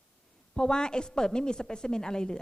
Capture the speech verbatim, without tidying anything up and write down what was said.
เพราะว่า Xpert ไม่มี specimen อะไรเหลือ